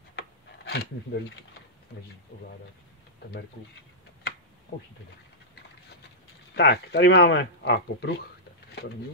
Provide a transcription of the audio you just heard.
Snaží ovládat kamerku. A už jí to jde. Tak, tady máme a popruh, tak to není.